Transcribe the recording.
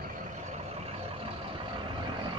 (no speech)